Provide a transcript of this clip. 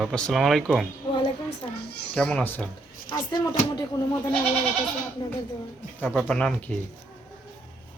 আসসালামু আলাইকুম। ওয়ালাইকুম সালাম। কেমন আছেন? আজকে মোটামুটি কোনো মতন আল্লাহ রেখেছে, আপনাদের দোয়া। তারপর আপনার নাম কি?